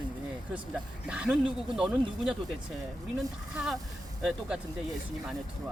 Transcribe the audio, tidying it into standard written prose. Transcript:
네, 그렇습니다. 나는 누구고 너는 누구냐 도대체. 우리는 다 똑같은데 예수님 안에 들어와.